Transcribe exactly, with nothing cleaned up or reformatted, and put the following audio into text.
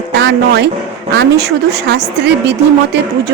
তা নয়, আমি শুধু শাস্ত্রের বিধিমতে পুজো।